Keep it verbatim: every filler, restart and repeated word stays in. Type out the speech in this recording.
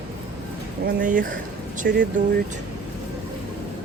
Вони їх чередують.